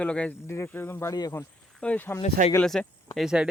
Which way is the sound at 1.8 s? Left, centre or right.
Centre.